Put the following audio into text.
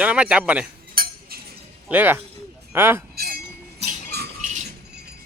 จะมาจับบ่เนี่ย เล็กอ่ะ ฮะ